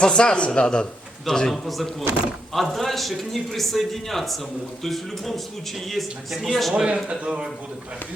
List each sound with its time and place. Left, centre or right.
0.0 s speech: centre
1.2 s a man's voice: centre
6.7 s speech: centre